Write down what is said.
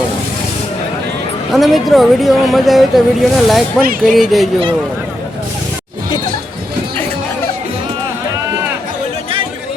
અને મિત્રો, વિડીયોમાં મજા આવી તો વિડીયોને લાઈક પણ કરી દેજો.